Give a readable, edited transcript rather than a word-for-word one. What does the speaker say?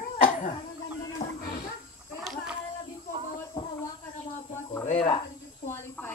Ang ganda naman talaga. Kaya paalala din po, bawal po hawakan ang mga boss. Correra. Disqualified.